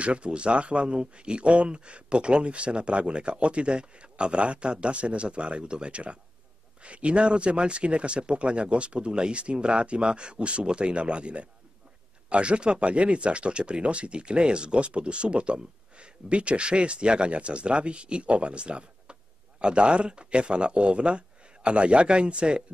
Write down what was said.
Žrtvu zahvalnu i on, pokloniv se na pragu, neka otide, a vrata da se ne zatvaraju do večera. I narod zemaljski neka se poklanja Gospodu na istim vratima u subote i na mladine. A žrtva paljenica što će prinositi knez Gospodu subotom, bit će 6 jaganjaca zdravih i ovan zdrav. A dar efana ovna, a na jaganjce